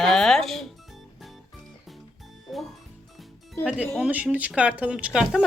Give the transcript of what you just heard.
Oh. Hadi onu şimdi çıkartalım. Çıkartamadık.